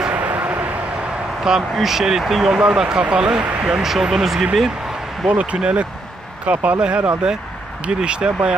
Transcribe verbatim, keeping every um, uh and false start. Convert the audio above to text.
Tam üç şeritli yollar da kapalı. Görmüş olduğunuz gibi Bolu Tüneli kapalı herhalde, girişte bayağı.